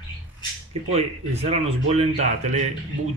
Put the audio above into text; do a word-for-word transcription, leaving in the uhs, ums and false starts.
Che poi saranno sbollentate le bucce.